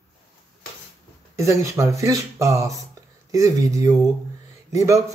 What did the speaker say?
Ich sage ich mal viel Spaß, dieses Video. Lieber.